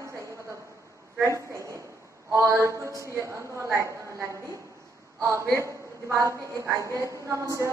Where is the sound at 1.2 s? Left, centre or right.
Right.